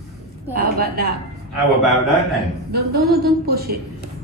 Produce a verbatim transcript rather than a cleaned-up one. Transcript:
How about that? How about that then? Don't, don't, don't push it.